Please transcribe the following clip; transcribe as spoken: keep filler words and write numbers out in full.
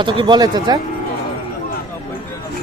কত কি বলে চাচা?